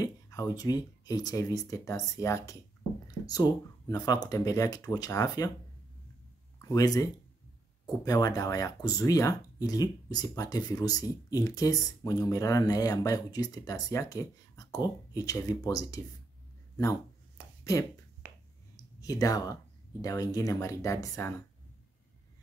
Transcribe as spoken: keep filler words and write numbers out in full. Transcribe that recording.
Haujui H I V status yake. So unafaa kutembelea kituo cha afya uweze kupewa dawa ya kuzuia ili usipate virusi in case mwenye umelala na yeye ambaye hujui status yake ako H I V positive. Now, P E P, hii dawa ni dawa ingine maridadi sana.